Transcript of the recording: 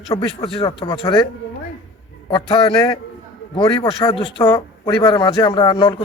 24-25 অর্থ বছরে অর্থায়নে গরিব অসহায় দুস্থ পরিবারের মাঝে আমরা নলকূপ।